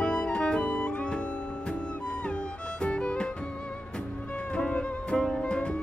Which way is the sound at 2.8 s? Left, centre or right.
Left.